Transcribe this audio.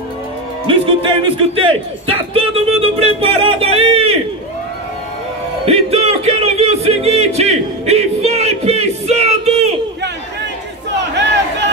Não escutei, não escutei. Tá todo mundo preparado aí? Então eu quero ouvir o seguinte, e vai pensando que a gente só reza.